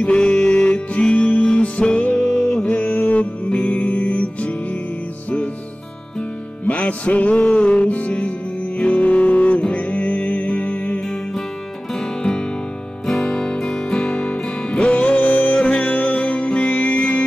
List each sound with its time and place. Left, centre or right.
0.0 s music: left
2.1 s music: centre
2.6 s music: left
6.6 s music: left
12.2 s music: centre
13.3 s music: centre